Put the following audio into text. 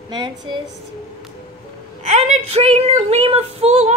Mantis. And a Trainer Lima full.